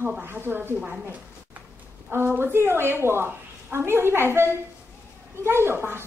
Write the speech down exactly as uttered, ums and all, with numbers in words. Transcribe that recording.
后把它做到最完美。呃，我自认为我啊，呃，没有一百分，应该有八十。